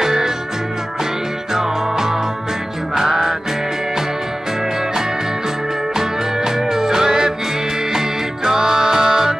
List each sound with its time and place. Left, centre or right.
0.0 s music: centre
1.5 s music: centre
5.9 s music: centre
8.5 s music: centre